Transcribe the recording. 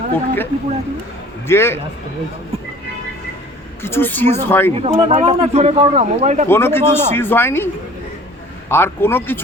কোর্টকে যে কিছু সিজ হয়নি, কোনো কিছু সিজ হয়নি, আর কোনো কিছু।